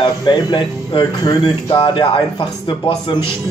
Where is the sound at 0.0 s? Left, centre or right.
Left.